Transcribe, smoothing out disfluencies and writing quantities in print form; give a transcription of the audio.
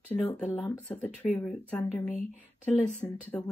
to note the lumps of the tree roots under me, to listen to the